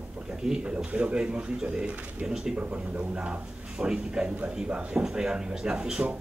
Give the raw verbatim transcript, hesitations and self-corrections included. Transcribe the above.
Porque aquí el agujero que hemos dicho de yo no estoy proponiendo una política educativa que nos traiga a la universidad, eso.